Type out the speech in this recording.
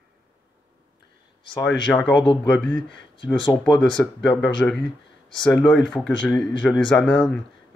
Sire, j'ai encore d'autres brebis qui ne sont pas de cette bergerie. Celles-là, il faut que je les amène.